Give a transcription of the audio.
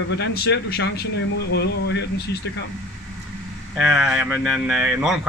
Hvordan ser du chancerne imod Rødovre her den sidste kamp? Ja, men en enorm.